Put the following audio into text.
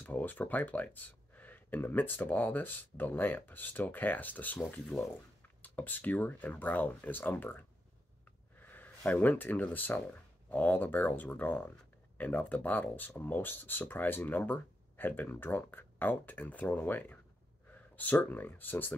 Suppose, for pipelights. In the midst of all this, the lamp still cast a smoky glow, obscure and brown as umber. I went into the cellar. All the barrels were gone, and of the bottles a most surprising number had been drunk out and thrown away. Certainly, since the